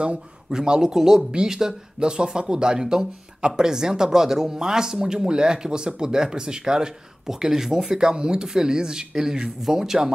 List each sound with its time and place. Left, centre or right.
0.5 s speech: right
0.9 s speech: centre
2.0 s speech: right; by 8.0 s centre
8.0 s speech: right